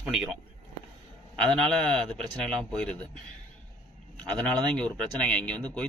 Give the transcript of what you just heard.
பண்ணிக்கிறோம். அதனால் அது பிரச்சனை இல்லாமல் போயிடுது. அதனால தான் இங்கே ஒரு பிரச்சனைங்க. இங்கே வந்து குவைத்.